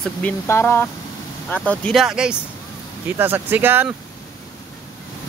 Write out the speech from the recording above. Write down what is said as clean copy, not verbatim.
Masuk Bintara atau tidak guys? Kita saksikan.